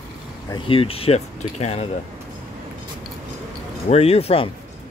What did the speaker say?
A huge shift to Canada. Where are you from?